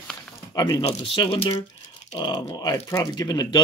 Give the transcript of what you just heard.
I mean, of the cylinder. I've probably given a